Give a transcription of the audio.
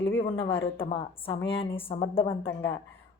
తెలివి ఉన్నవారు తమ సమయాన్ని సమర్థవంతంగా.